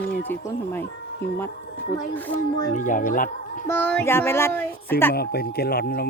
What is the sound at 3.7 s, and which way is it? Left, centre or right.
Speech, centre.